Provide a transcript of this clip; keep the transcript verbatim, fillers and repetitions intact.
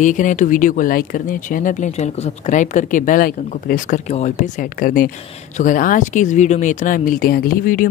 देख रहे हैं तो वीडियो को लाइक कर दें, चैनल अपने चैनल को सब्सक्राइब करके बेल आइकन को प्रेस करके ऑल पे सेट कर दें। सो गाइस आज की इस वीडियो में इतना, मिलते हैं अगली वीडियो।